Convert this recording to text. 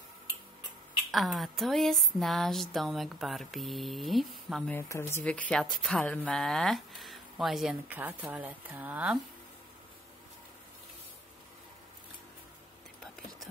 A to jest nasz domek Barbie. Mamy prawdziwy kwiat, palmę, łazienka, toaleta. Papier.